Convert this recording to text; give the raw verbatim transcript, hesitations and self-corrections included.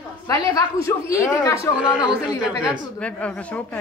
Vai levar com o Ju. Ih, tem cachorro lá na Roseli, vai pegar tudo. Vai, o cachorro pega.